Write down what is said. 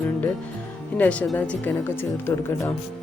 അതിന്റെ ശേഷം അതാ ചിക്കനൊക്കെ ചേർത്ത് കൊടുക്കട്ടോ.